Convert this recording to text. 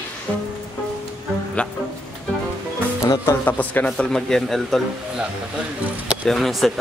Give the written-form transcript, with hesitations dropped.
Wala. Ano tol, tapos ka na tol mag-ML tol? Wala pa tol. Yan yung set.